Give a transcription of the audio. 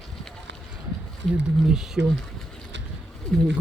Я думаю, що у